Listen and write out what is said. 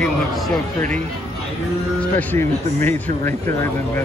It looks so pretty, especially with the major right there in the middle.